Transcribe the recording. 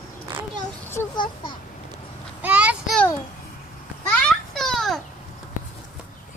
Go super fast. Faster. Faster.